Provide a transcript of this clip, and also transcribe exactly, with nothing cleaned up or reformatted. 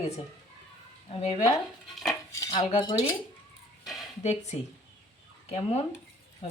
গেছে। আমি এবার আলগা করি দেখছি কেমন।